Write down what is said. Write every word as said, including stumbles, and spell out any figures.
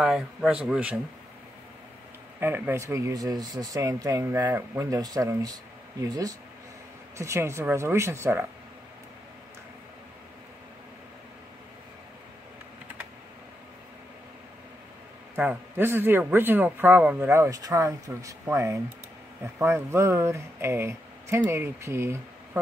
Resolution, and it basically uses the same thing that Windows Settings uses to change the resolution setup. Now, this is the original problem that I was trying to explain. If I load a ten eighty p